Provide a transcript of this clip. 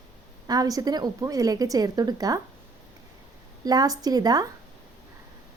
ആവശ്യത്തിന് ഉപ്പും ഇതിലേക്ക് ചേർത്ത് കൊടുക്കുക. ലാസ്റ്റിലിതാ.